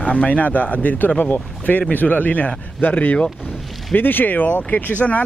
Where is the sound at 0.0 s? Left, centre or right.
Left.